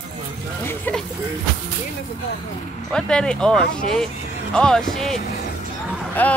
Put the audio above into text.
What that is? Oh shit. Oh shit.